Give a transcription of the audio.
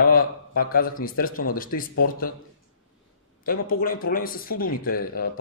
Пак казах, Министерството на младежта и спорта, той има по-големи проблеми с футболните.